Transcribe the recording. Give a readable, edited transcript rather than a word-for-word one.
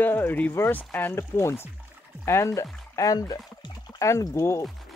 Rivers and ponds and go.